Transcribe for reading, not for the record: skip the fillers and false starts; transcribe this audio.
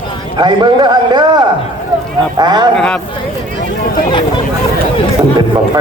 ให้เบิ่งเด้อหันเด้อ ครับนะครับ มันเป็นบั้งไฟ